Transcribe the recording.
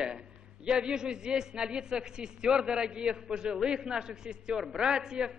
Я вижу здесь на лицах сестер дорогих, пожилых наших сестер, братьев.